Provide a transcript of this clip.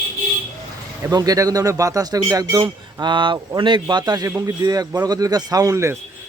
এবং এটা কিন্তু আপনার বাতাসটা কিন্তু একদম অনেক বাতাস এবং কি বড় কথা সাউন্ডলেস।